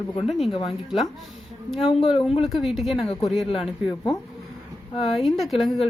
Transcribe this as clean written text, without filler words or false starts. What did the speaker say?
கொண்டு நீங்கள் வாங்கிக்கலாம். உங்களுக்கு வீட்டுக்கே நாங்கள் கொரியரில் அனுப்பி வைப்போம். இந்த கிழங்குகள்.